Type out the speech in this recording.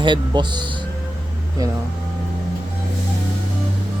Head boss. You know.